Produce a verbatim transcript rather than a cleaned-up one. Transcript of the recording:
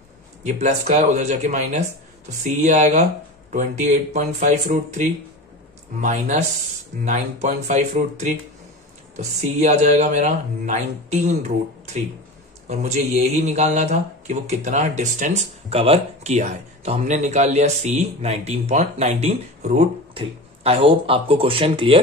ये प्लस का है उधर जाके माइनस, तो सी आएगा twenty eight point five root three minus nine point five root three, तो सी आ जाएगा मेरा nineteen root three. और मुझे ये ही निकालना था कि वो कितना डिस्टेंस कवर किया है, तो हमने निकाल लिया C nineteen point nineteen root three. I hope आपको क्वेश्चन क्लियर।